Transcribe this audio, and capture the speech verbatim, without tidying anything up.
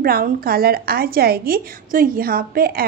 Brown colour आ जाएगी तो यहाँ पे।